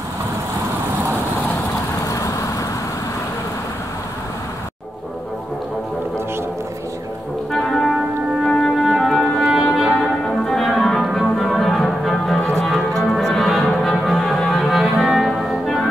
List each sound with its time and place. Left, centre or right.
2.0 s vehicle: left
7.5 s music: centre
11.3 s music: centre
12.4 s music: centre
12.6 s music: centre